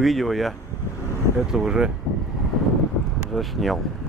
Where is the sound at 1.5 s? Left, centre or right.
Centre.